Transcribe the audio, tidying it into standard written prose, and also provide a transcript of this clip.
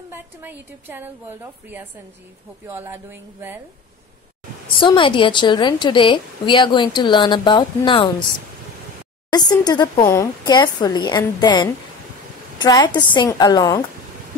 Back to my YouTube channel, World of Riya Sanjeev. Hope you all are doing well. So my dear children, today we are going to learn about nouns. Listen to the poem carefully and then try to sing along.